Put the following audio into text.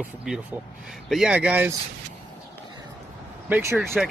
Beautiful. But yeah, guys, make sure to check